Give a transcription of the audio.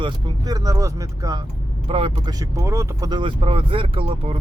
Пунктирна розмітка, правий показчик повороту, подивились праве дзеркало, повернулись.